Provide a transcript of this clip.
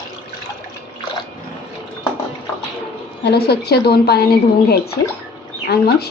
ह्याला स्वच्छ दोन पाण्याने धुवून घ्यायची आणि मग.